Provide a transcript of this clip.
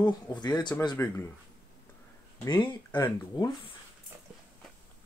Of the HMS Beagle. Me and Wolf.